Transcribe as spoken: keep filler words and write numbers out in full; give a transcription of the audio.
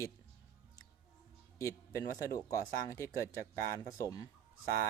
อิฐ อิฐเป็นวัสดุก่อสร้างที่เกิดจากการผสมทราย